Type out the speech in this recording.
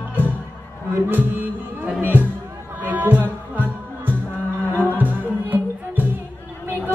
คืนนี้จะนิ่งไม่กวนขวัญตา ไม่